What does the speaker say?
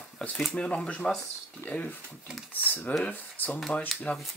Es fehlt mir noch ein bisschen was. Die 11 und die 12 zum Beispiel habe ich.